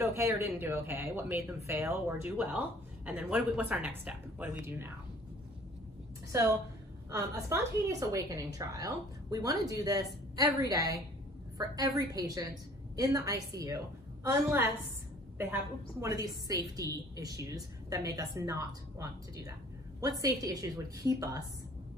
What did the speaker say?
Okay or didn't do okay, what made them fail or do well, and then what's our next step? What do we do now? So a spontaneous awakening trial, we want to do this every day for every patient in the ICU, unless they have one of these safety issues that make us not want to do that. What safety issues would keep us